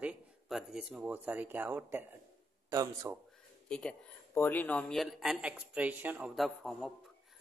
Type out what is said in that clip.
पद, जिसमें बहुत सारे क्या हो, टर्म्स हो, ठीक है। Polynomial an expression of the form of।